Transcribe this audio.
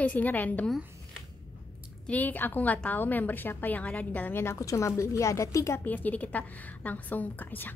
Isinya random. Jadi aku nggak tahu member siapa yang ada di dalamnya dan aku cuma beli ada 3 piece. Jadi kita langsung buka aja.